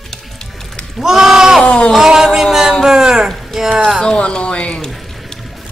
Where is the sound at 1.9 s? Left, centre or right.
Centre.